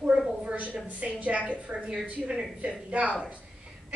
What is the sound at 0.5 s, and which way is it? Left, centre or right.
A woman's voice, right.